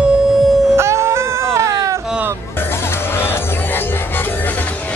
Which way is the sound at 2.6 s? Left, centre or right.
Left.